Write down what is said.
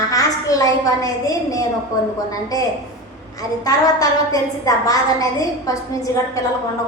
Hostel life అనేది నేను కొన్ని కొన్ని అంటే అది తర్వాత తర్వాత తెలిసింది ఆ బాధ అనేది. ఫస్ట్ నుంచి కూడా పిల్లలకు ఉండకూడదు.